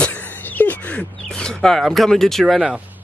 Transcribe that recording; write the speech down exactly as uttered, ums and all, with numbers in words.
All right, I'm coming to get you right now.